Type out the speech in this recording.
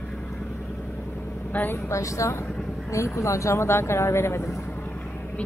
Ben ilk başta neyi kullanacağıma daha karar veremedim.